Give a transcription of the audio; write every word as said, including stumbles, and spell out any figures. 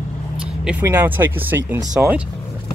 If we now take a seat inside,